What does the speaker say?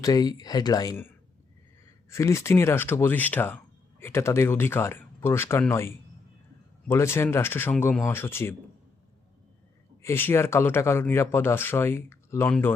Headline. ফিলিস্তিনি রাষ্ট্র প্রতিষ্ঠা, এটা তাদের অধিকার, পুরস্কার নয়, বলেছেন রাষ্ট্রসংঘ মহাসচিব। এশিয়ার কালো টাকার নিরাপদ আশ্রয় লন্ডন।